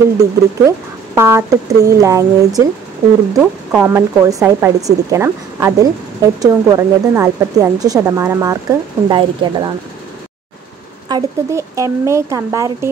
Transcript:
ഡിഗ്രിക്ക് പാർട്ട് 3 ലാംഗ്വേജിൽ ഉറുദു കോമൺ കോഴ്സായി പഠിച്ചിരിക്കണം. അതിൽ ഏറ്റവും കുറഞ്ഞത് 45% മാർക്ക് ഉണ്ടായിരിക്കേണ്ടതാണ്. അടുത്തത് MA comparative.